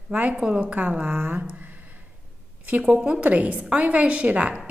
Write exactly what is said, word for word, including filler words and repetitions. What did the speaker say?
Vai colocar lá. Ficou com três. Ao invés de tirar